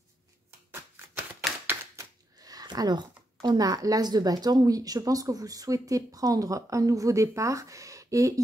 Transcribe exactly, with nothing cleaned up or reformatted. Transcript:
Alors, on a l'as de bâton. Oui, je pense que vous souhaitez prendre un nouveau départ et